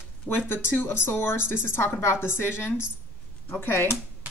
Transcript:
With the Two of Swords, this is talking about decisions. Okay.